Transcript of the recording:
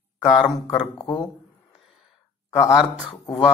कार्मकरको का अर्थ व।